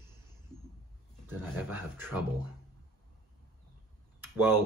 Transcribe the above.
Did I ever have trouble? Well,